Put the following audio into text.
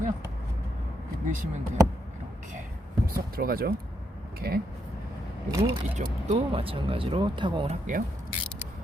이렇게 넣으시면 돼요. 이렇게 쏙 들어가죠. 이렇게. 그리고 이쪽도 마찬가지로 타공을 할게요.